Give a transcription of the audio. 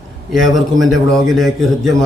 ഏവർക്കും എന്റെ വ്ളോഗിലേക്ക് ഹൃദ്യമായ.